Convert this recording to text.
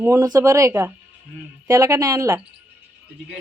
मोनूचं बरं आहे का? त्याला का नाही आणला? त्याची.